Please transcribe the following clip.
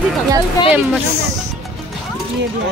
यहाँ फेमस।